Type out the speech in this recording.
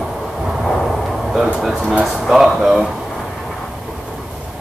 That's a nice thought, though.